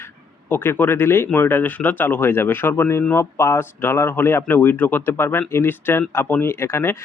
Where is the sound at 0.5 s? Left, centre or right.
Left.